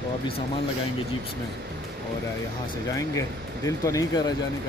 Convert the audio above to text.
तो अभी सामान लगाएंगे जीप्स में और यहाँ से जाएंगे। दिल तो नहीं कर रहा जाने का।